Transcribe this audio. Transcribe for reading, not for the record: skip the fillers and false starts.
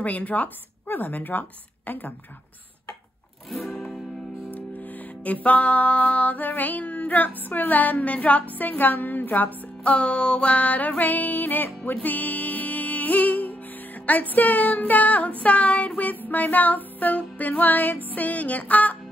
Raindrops were lemon drops and gumdrops. If all the raindrops were lemon drops and gumdrops, oh, what a rain it would be. I'd stand outside with my mouth open wide, singing, ah,